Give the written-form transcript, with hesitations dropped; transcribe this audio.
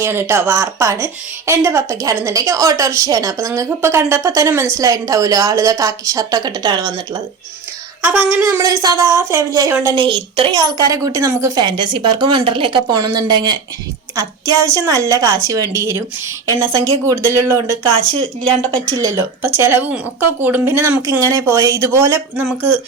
കേട്ടോ, വാർപ്പാണ്. എന്റെ പപ്പയ്ക്കാണെന്നുണ്ടെങ്കിൽ ഓട്ടോറിക്ഷയാണ്. അപ്പോൾ നിങ്ങൾക്ക് ഇപ്പോൾ കണ്ടപ്പോൾ തന്നെ മനസ്സിലായിട്ടുണ്ടാവുമല്ലോ, ആളുകൾ കാക്കി ഷർട്ടൊക്കെ ഇട്ടിട്ടാണ് വന്നിട്ടുള്ളത്. അപ്പം അങ്ങനെ നമ്മളൊരു സാധാ ഫാമിലി ആയതുകൊണ്ട് തന്നെ ഇത്രയും ആൾക്കാരെ കൂട്ടി നമുക്ക് ഫാൻറ്റസി പാർക്കും വണ്ടർലയൊക്കെ പോകണമെന്നുണ്ടെങ്കിൽ അത്യാവശ്യം നല്ല കാശ് വേണ്ടി വരും. എണ്ണസംഖ്യ കൂടുതലുള്ളതുകൊണ്ട് കാശ് ഇല്ലാണ്ട് പറ്റില്ലല്ലോ. ഇപ്പം ചിലവും ഒക്കെ കൂടും. പിന്നെ നമുക്കിങ്ങനെ പോയ ഇതുപോലെ നമുക്ക്.